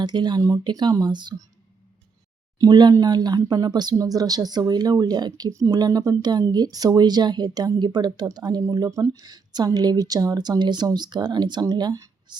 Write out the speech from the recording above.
घरातली लहान मोठी कामं असो. मुलांना लहानपणापासूनच जर अशा सवयी लावल्या की मुलांना पण त्या अंगी सवयी ज्या आहेत त्या अंगी पडतात आणि मुलं पण चांगले विचार, चांगले संस्कार आणि चांगल्या.